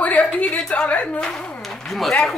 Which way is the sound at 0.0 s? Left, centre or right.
Left.